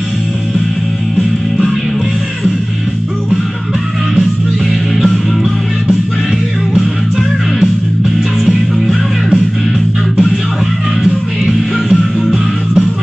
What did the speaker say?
Are you women who want a man on the street and don't know which way you want to turn? Just keep it coming and put your hand out to me, 'cause I'm the one who's gonna.